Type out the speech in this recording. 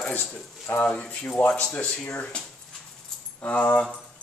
If you watch this here,